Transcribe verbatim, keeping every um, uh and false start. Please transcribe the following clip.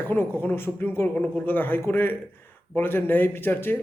এখনও কখনো supreme court, কখনো কলকাতা হাইকোর্টে বলা যায় ন্যায় বিচার চেয়ে।